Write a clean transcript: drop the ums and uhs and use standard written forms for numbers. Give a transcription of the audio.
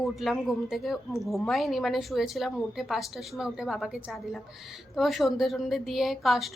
উঠলাম ঘুম থেকে, ঘুমাইনি মানে শুয়েছিলাম, উঠে 5টার সময় উঠে বাবাকে চা দিলাম। তারপর সন্ধে সন্ধে দিয়ে কাজ।